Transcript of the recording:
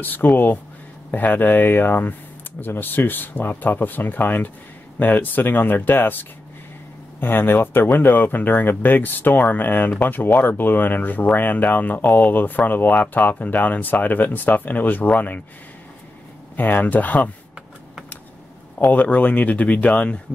At school, they had it was an ASUS laptop of some kind. They had it sitting on their desk, and they left their window open during a big storm, and a bunch of water blew in and just ran down all of the front of the laptop and down inside of it and stuff, and it was running. And all that really needed to be done.